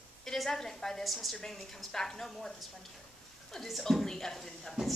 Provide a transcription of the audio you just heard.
It is evident by this Mr. Bingley comes back no more this winter. It is only evident that Miss